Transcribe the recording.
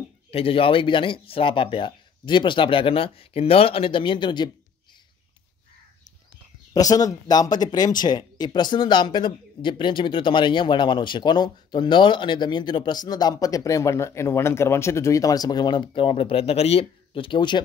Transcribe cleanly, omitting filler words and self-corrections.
થઈ જજો. આવો એકબીજાને શ્રાપ આપ્યા. જોઈએ પ્રશ્ન આપણે આગળના કે નળ અને દમયંતીનો જે પ્રસન્ન દાંપત્ય પ્રેમ છે, એ પ્રસન્ન દાંપત્ય જે પ્રેમ છે મિત્રો, તમારે અહીંયા વર્ણવવાનો છે. કોનો? તો નળ અને દમયંતીનો પ્રસન્ન દાંપત્ય પ્રેમ એનું વર્ણન કરવાનું છે. તો જોઈએ, તમારી સમક્ષ વર્ણન કરવાનો આપણે પ્રયત્ન કરીએ તો કેવું છે.